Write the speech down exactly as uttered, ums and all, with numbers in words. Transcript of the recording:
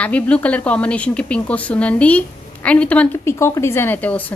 Navy blue colour combination కి pink వస్తుందండి. And with మనకి పికాక్ డిజైన్ అయితే వస్తుంది.